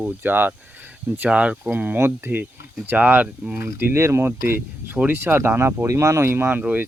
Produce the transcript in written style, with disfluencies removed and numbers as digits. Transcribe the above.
যার মধ্যে, যার দিলের মধ্যে সরিষা দানা পরিমাণও ঈমান রয়েছে।